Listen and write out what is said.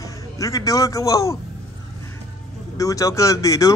You can do it, come on. Do what your cousin did. Do.